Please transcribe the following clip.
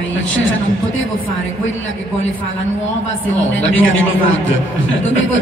Certo. Cioè non potevo fare quella che vuole fare la nuova se non è l'amica di nuova. Mahmood. Dovevo